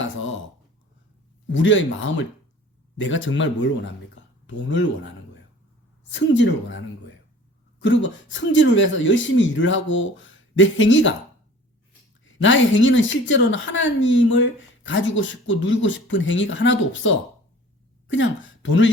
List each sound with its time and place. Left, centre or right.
0.0 s a sound: left
1.5 s speech: left
6.1 s speech: left
12.2 s speech: left